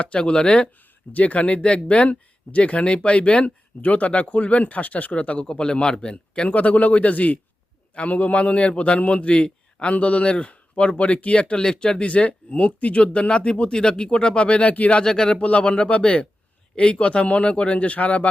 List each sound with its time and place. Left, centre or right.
0.0 s speech: left
1.1 s speech: left
3.4 s speech: left
5.4 s speech: left
6.5 s speech: left
11.5 s speech: left
12.0 s speech: left
15.0 s speech: left
15.4 s speech: left
16.7 s speech: left
17.0 s speech: left